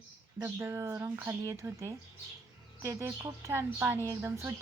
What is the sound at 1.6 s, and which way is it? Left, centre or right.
Speech, right.